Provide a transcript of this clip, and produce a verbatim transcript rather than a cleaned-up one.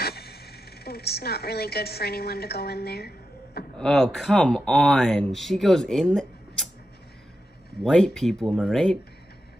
It's not really good for anyone to go in there. Oh, come on. She goes in the... White people, am I right?